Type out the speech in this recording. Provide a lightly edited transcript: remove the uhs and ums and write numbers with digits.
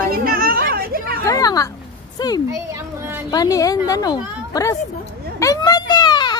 Kaya nga, same. Pani and ano, pares. Ay, mali!